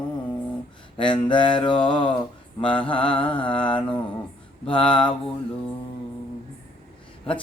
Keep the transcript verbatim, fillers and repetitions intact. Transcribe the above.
ఎందరో మహాను భావులు. అలా.